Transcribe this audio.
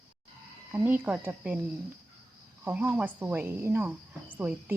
อันนี้ก็จะเป๋น เขาฮ้องว่าสวยเนาะ สวยต